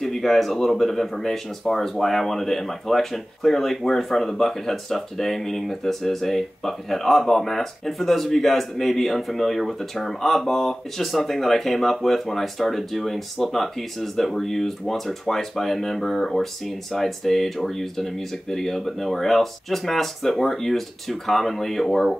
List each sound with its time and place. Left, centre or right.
0.0 s speech: centre